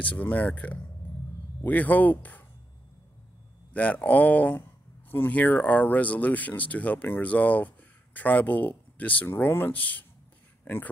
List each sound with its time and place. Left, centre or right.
0.0 s speech: centre
3.7 s speech: centre
10.6 s a sound: left